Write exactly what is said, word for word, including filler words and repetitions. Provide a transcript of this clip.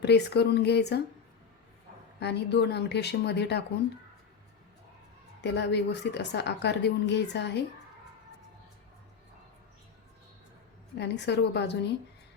Press करून घ्यायचा आणि दोन अंगठे असे मध्ये टाकून त्याला व्यवस्थित असा आकार देऊन घ्यायचा आहे आणि सर्व बाजूने.